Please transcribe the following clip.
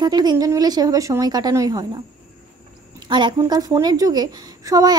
থাকলে তিনজন মিলে সেভাবে সময় কাটানোই হয় না। আর এখনকার ফোনের যুগে সবাই।